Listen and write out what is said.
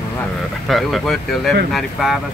It was worth the $11.95. I